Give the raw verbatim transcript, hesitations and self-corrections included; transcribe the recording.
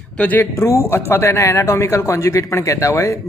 તો જે ટ્રુ અથવા તો એના એનાટોમિકલ કોન્જ્યુગેટ પણ કહેતા હોય.